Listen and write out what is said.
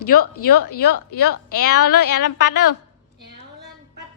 เยอะ เยอะ เยอะ เยอะ แอ่วเลย แอ่วลันปัดเด้อ แอ่วลันปัด